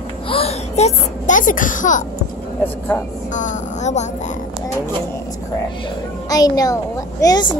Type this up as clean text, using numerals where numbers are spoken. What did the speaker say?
That's a cup. That's a cup. Oh, I want that. It's cracked already. I know. There's